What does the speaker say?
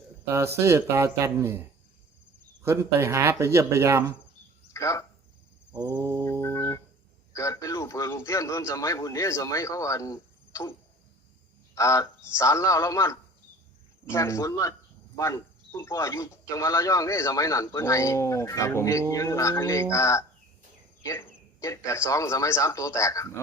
ตาเซ่ตาจันนี่ เพิ่นไปหาไปเยี่ยมไปยาม ครับ โอ้ เกิดเป็นลูกเพิงลูกเทียนเพิ่นสมัยพุ่นนี้ สมัยเขาอันทุบศาลลาว เรามาแข่งฝนมาบ้านคุณพ่ออยู่จังหวัดระยองนี่ สมัยนั้นเพิ่นให้ โอ้ ครับผม เลขหยังล่ะ ให้เลข 7782 สมัยสามตัวแตกอะ